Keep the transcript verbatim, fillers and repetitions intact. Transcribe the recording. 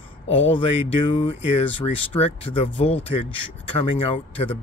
All they do is restrict the voltage coming out to the